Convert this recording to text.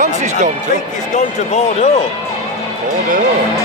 He's gone to? I think he's gone to Bordeaux. Bordeaux.